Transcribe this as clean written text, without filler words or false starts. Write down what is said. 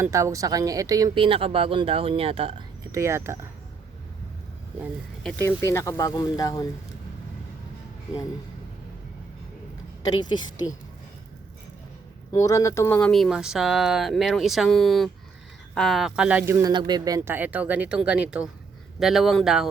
Ang tawag sa kanya. Ito yung pinakabagong dahon yata. Ito yata. Yan. Ito yung pinakabagong dahon. Yan. 350. Mura na to mga mima. Sa merong isang caladium na nagbebenta. Ito, ganitong ganito. Dalawang dahon.